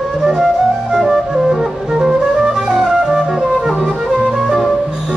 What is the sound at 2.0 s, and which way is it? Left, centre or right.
Music, centre.